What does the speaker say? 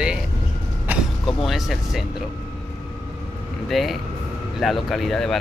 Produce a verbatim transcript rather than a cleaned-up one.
De cómo es el centro de la localidad de Barahona.